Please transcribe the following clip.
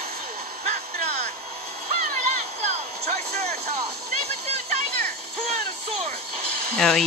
Mastodon! Pterodactyl! Triceratops! Saber-tooth tiger! Tyrannosaurus! Oh,